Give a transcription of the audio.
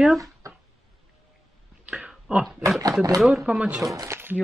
O, ir atidariau ir pamačiau.